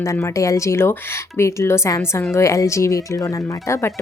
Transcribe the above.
అనమాట. ఎల్జీలో వీటిల్లో, Samsung, LG వీటిల్లోనమాట. But.